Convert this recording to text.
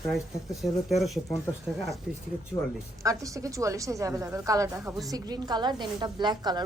Price থাকতেছে হলো 1350 টাকা, 38 থেকে 44। 38 থেকে 44 size available. Colour দেখাবো, sea green colour, দেন এটা ব্ল্যাক কালার।